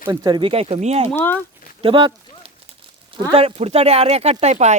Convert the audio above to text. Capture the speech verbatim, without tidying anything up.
पण चरबी काय कमी आहे? मग. ते बघ, पुढचा पुढचा रेकाट टाईप आहे.